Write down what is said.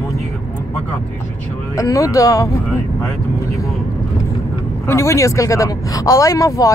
Он богатый же человек. Ну да. Поэтому у него... У него несколько домов. Алайма.